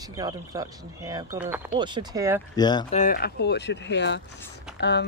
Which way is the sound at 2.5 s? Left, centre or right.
Centre.